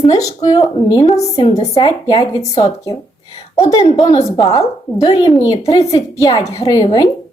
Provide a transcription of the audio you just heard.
Знижкою мінус 75%. Один бонус бал дорівнює 35 гривень.